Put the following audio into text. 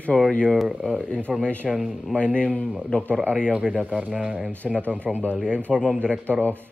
For your information, my name Dr. Arya Wedakarna. I'm senator from Bali. I'm former director of